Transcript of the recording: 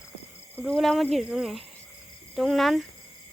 ผมรู้แล้วมันอยู่ตรงไหน ตรงนั้น